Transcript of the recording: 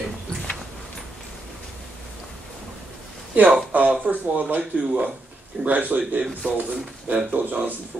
Yeah, first of all, I'd like to congratulate David Sullivan and Phil Johnson for